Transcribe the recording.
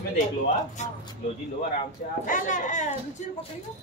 में देख लो आप, लो जी लो, आराम से आप। रुचि पकड़ियो।